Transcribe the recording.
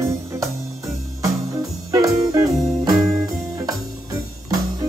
(no speech)